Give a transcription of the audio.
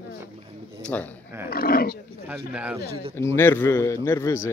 بحال النعامه. ال nerveuse.